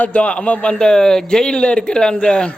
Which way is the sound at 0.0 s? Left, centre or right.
Left.